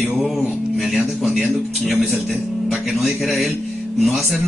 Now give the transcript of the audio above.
Yo me le ando escondiendo, yo me hice el test, para que no dijera él, no hacer.